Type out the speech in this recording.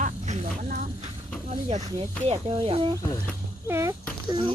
Nó đi giờ mẹ chia chơi à.